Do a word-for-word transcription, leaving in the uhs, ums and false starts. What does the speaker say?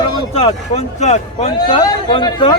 পঞ্চাশ পঞ্চাশ পঞ্চাশ পঞ্চাশ।